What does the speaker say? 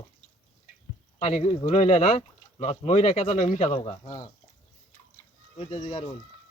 পানি গুলো হইলে না মাছ মইরা কেন মিশা যাও গা। হ্যাঁ, ওইটা জিগারুন।